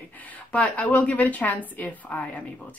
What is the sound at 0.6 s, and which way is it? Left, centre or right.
Speech, left.